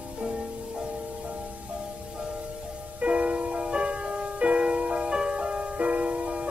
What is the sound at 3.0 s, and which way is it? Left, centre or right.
Music, right.